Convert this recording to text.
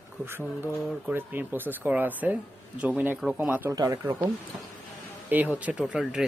খুব সুন্দর করে প্রিন্ট প্রসেস করা আছে। জমিন একরকম, আঁচলটা আরেক রকম। এই হচ্ছে টোটাল ড্রেস।